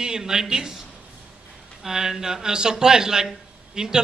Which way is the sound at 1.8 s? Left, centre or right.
Centre.